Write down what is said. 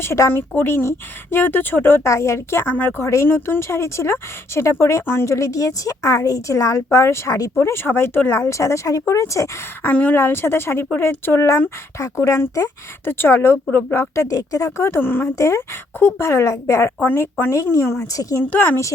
সেটা আমি করিনি, যেহেতু ছোটো তাই আর কি। আমার ঘরেই নতুন শাড়ি ছিল, সেটা পরে অঞ্জলি দিয়েছি। আর এই যে লাল পাড় শাড়ি পরে, সবাই তো লাল সাদা শাড়ি পরেছে, আমিও লাল সাদা শাড়ি পরে চললাম ঠাকুর আনতে। তো চলো পুরো ব্লগটা দেখতে থাকো, তোমাদের খুব ভালো লাগবে। আর অনেক অনেক নিয়ম আছে, কিন্তু আমি।